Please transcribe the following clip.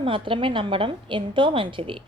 మాత్రమే నమ్మడం ఎంతో మంచిది.